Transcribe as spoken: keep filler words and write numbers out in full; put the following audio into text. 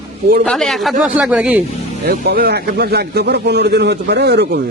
তাহলে এক আধ মাস লাগবে নাকি? এ কবে এক আধ মাস লাগতে পারে, পনেরো দিন হতে পারে, এরকমই।